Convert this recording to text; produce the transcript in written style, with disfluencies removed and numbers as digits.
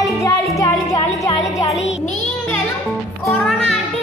Jolly jolly jolly jolly jolly. நீங்களும் corona.